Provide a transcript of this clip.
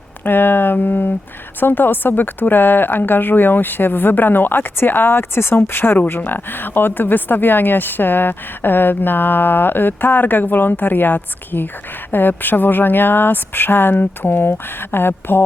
Są to osoby, które angażują się w wybraną akcję, a akcje są przeróżne. Od wystawiania się na targach wolontariackich, przewożenia sprzętu, po